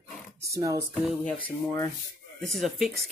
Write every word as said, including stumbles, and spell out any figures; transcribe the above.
Smells good. We have some more. This is a fixed.